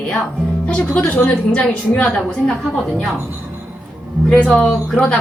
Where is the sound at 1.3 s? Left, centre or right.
Centre.